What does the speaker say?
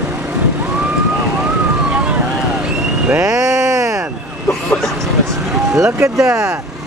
Man, look at that.